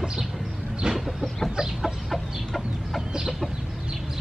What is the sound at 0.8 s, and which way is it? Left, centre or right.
Chicken, right.